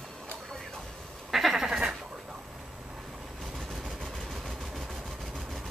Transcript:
(no speech)